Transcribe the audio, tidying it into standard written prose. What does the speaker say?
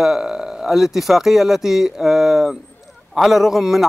الاتفاقية التي على الرغم من.